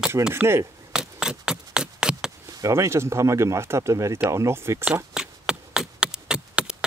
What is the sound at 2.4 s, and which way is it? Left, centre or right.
Speech, right.